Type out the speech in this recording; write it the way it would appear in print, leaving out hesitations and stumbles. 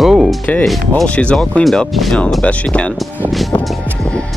Okay, well, she's all cleaned up, you know, the best she can.